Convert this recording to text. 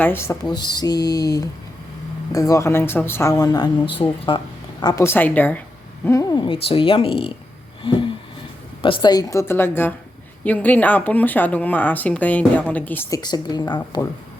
Guys, tapos gagawa ka ng sawsawan na ano, suka. Apple cider. It's so yummy. Basta ito talaga. Yung green apple masyadong maasim kaya hindi ako nag-stick sa green apple.